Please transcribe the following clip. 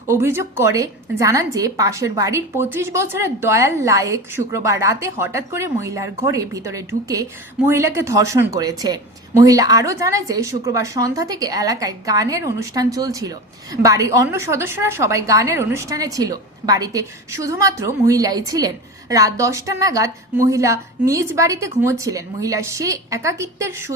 অভিযোগ করে জানান যে পাশের বাড়ির 25 বছরের দয়াল লায়েক শুক্রবার রাতে হঠাৎ করে মহিলার ঘরে ভিতরে ঢুকে মহিলাকে ধর্ষণ করেছে। মহিলা আরও জানায় যে শুক্রবার সন্ধ্যা থেকে এলাকায় গানের অনুষ্ঠান চলছিল। বাড়ির অন্য সদস্যরা সবাই গানের অনুষ্ঠানে ছিল। বাড়িতে শুধুমাত্র মহিলাই ছিলেন। রাত 10টা নাগাদ মহিলা নিজ বাড়িতে ঘুমোচ্ছিলেন। মহিলা সেই একাকিত্বের।